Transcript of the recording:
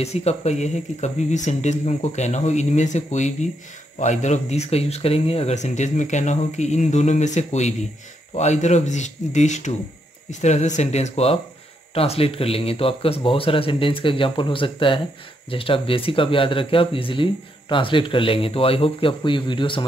Basic आपका ये है कि कभी भी सेंटेंस में हमको कहना हो इनमें से कोई भी, तो either of this का यूज़ करेंगे। अगर सेंटेंस में कहना हो कि इन दोनों में से कोई भी, तो either of this to. इस तरह से सेंटेंस को आप ट्रांसलेट कर लेंगे। तो आपके पास बहुत सारा सेंटेंस का एग्जाम्पल हो सकता है, जस्ट आप बेसिक आप याद रखें, आप इजीली ट्रांसलेट कर लेंगे। तो I hope कि आपको ये वीडियो समझ।